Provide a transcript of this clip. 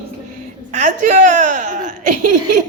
আচ্ছা।